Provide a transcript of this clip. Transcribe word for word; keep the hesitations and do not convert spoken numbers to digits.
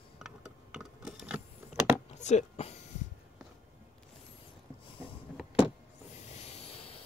That's it.